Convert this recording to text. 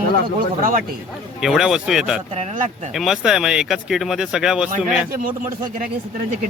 गोळ खोबरा वाटी. एवढ्या वस्तू येतात. सत्र्यांना लागतं. हे मस्त आहे, म्हणजे एकाच किटमध्ये सगळ्या वस्तू मिळेल. मंडळाचे मोठमोठे गिरायक सत्र्यांचे किट.